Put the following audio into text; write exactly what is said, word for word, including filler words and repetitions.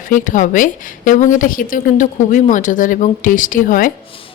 Perfect হবে এবং এটা খেতেও কিন্তু খুবই মজাদার এবং টেস্টি হয়।